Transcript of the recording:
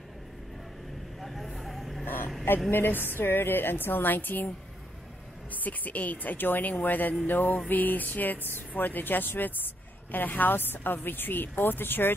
Administered it until 1968. Adjoining were the novitiates for the Jesuits and a house of retreat. Both the church